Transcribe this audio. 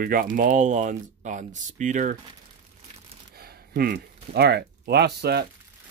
We've got Maul on speeder. All right, last set.